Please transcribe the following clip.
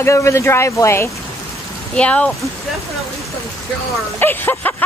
Over the driveway. Yep. Definitely some shards.